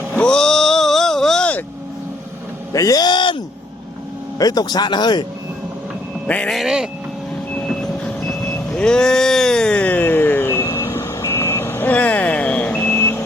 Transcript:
โอ้ เฮ้ย ใจเย็น เฮ้ย ตกสระนะเฮ้ย นี่ นี่ นี่ เอ้ย เอ้ย